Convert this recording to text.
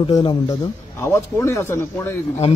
उठयना म्हणटा तूं? आवाज कोणूय आसना, कोणूय.